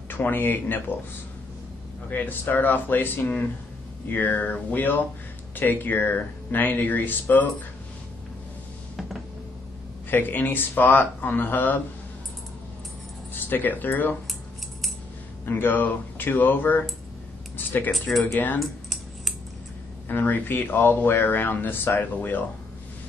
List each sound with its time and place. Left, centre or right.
0.1 s speech: left
2.0 s speech: left
10.0 s speech: left
13.3 s speech: left
15.4 s speech: left
18.6 s typing: centre
20.1 s speech: left